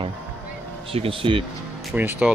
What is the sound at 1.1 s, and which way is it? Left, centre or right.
Speech, right.